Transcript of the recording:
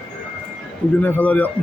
Bugüne kadar yapmış.